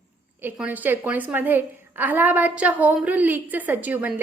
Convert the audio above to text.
1919मध्ये अलाहाबादच्या home rule लीगचे सचिव बनले.